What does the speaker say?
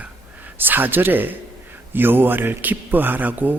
4절에 여호와를 기뻐하라고.